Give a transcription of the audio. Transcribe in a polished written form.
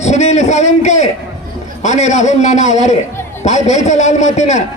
सुनील साळुंके आणि राहुल नाना आवारे. काय घ्यायचं लाल मातीनं.